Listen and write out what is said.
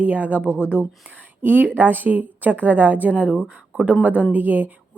ಆಗಬಹುದು. ಈ ರಾಶಿ ಚಕ್ರದ ಜನರು ಕುಟುಂಬದೊಂದಿಗೆ.